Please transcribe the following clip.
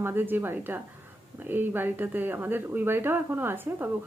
আমাদের যে বাড়িটা, এই বাড়িটাতে, আমাদের ওই বাড়িটাও এখনও আছে, তবে।